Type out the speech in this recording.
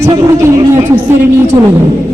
ইচ্ছা করে কেড়ে নিয়ে চলে গেল।